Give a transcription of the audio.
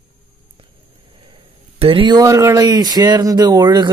பெரியோர்களை சேர்ந்து ஒழுக.